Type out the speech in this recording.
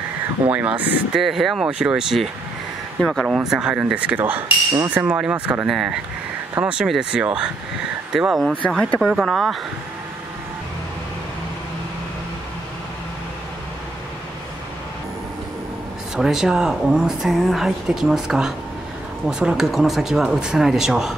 思います。で、部屋も広いし、今から温泉入るんですけど、温泉もありますからね、楽しみですよ。では温泉入ってこようかな。それじゃあ温泉入ってきますか。おそらくこの先は映せないでしょう。